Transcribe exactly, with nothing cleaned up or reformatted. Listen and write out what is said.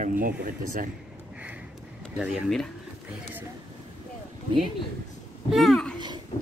Mocos este sal. Gadiel, mira. Espérese. Mira.